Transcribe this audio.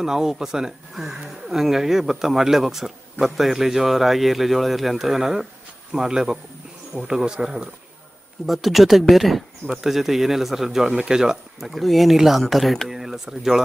ನಾವು ಉಪವಾಸನೆ. ಹಂಗಾಗಿ ಭತ್ತ ಮಾಡಲೇಬೇಕು ಸರ್. ಭತ್ತ ಇರಲಿ, ಜೋಳ, ರಾಗಿ ಇರಲಿ, ಜೋಳ ಇರಲಿ ಅಂತ ಏನಾದ್ರು ಮಾಡಲೇಬೇಕು ಊಟಕ್ಕೋಸ್ಕರ ಆದರೂ. ಭತ್ತದ ಜೊತೆಗೆ ಬೇರೆ? ಭತ್ತ ಜೊತೆ ಏನಿಲ್ಲ ಸರ್, ಜೋಳ, ಮೆಕ್ಕೆಜೋಳ. ಅದು ಏನಿಲ್ಲ ಅಂತ ರೇಟ್? ಏನಿಲ್ಲ ಸರ್, ಜೋಳ.